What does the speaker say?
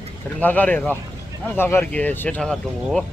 དེ་རིང་ལྷག་དཀར་རེད་ར། ལྷག་དཀར་གྱི་གཞས་འཁྲབ་ག་འགྲོ་གོ།